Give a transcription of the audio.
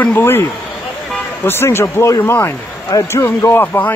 Wouldn't believe. Those things will blow your mind. I had two of them go off behind.